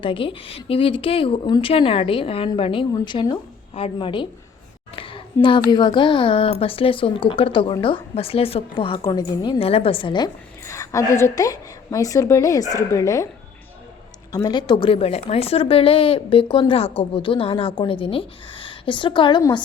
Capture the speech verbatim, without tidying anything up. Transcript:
ನೀವು ಇದಕ್ಕೆ ಹುಣಸೆಹಣ್ಣು ಆಡಿ ಆ್ಯಡ್ ಮಾಡಿ, ಹುಣಸೆಹಣ್ಣು ಆ್ಯಡ್ ಮಾಡಿ. ನಾವಿವಾಗ ಬಸಳೆ ಒಂದು ಕುಕ್ಕರ್ ತೊಗೊಂಡು ಬಸಳೆ ಸೊಪ್ಪು ಹಾಕ್ಕೊಂಡಿದ್ದೀನಿ, ನೆಲ ಬಸಳೆ. ಅದ್ರ ಜೊತೆ ಮೈಸೂರು ಬೇಳೆ, ಹೆಸರು ಬೇಳೆ, ಆಮೇಲೆ ತೊಗರಿಬೇಳೆ. ಮೈಸೂರು ಬೇಳೆ ಬೇಕು ಅಂದರೆ ಹಾಕ್ಕೋಬೋದು, ನಾನು ಹಾಕ್ಕೊಂಡಿದ್ದೀನಿ. ಹೆಸ್ರು ಕಾಳು ಮಸ್.